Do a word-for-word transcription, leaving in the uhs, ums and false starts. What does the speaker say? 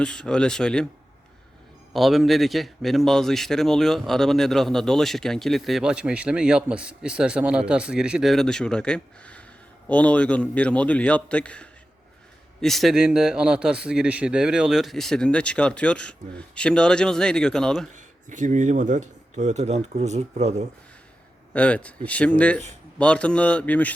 Öyle söyleyeyim. Abim dedi ki benim bazı işlerim oluyor. Arabanın etrafında dolaşırken kilitleyip açma işlemi yapmasın. İstersem anahtarsız girişi devre dışı bırakayım. Ona uygun bir modül yaptık. İstediğinde anahtarsız girişi devreye alıyor, istediğinde çıkartıyor. Evet. Şimdi aracımız neydi Gökhan abi? iki bin yedi model Toyota Land Cruiser Prado. Evet. Şimdi Bartınlı bir müşteri.